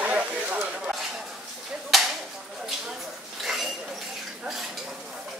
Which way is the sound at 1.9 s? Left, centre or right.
Centre.